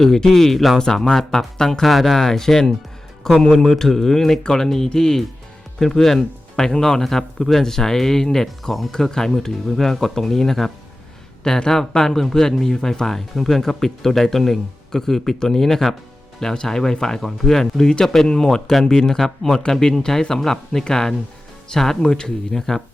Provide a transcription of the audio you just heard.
ๆ ที่เราสามารถปรับตั้งค่าได้ เช่น ข้อมูลมือถือในกรณีที่เพื่อนๆไปข้างนอกนะครับ เพื่อนๆจะใช้เน็ตของเครือข่ายมือถือเพื่อนๆกดตรงนี้นะครับ แต่ถ้าบ้านเพื่อนๆมี Wi-Fi เพื่อนๆก็ปิดตัวใดตัวหนึ่ง ก็คือปิดตัวนี้นะครับ แล้วใช้ Wi-Fi ก่อนเพื่อน หรือจะเป็นโหมดการบินนะครับ โหมดการบินใช้สำหรับในการชาร์จมือถือนะครับ